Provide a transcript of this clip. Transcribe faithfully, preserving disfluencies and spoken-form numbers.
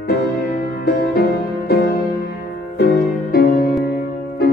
(no speech)